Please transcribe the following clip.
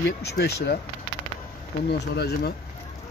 75 lira. Ondan sonra acıma.